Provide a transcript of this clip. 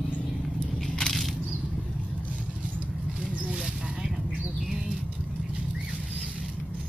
Tunggulah kak, nak bubuh ni.